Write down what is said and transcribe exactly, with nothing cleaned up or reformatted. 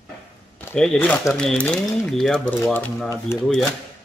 Oke, jadi maskernya ini dia berwarna biru ya.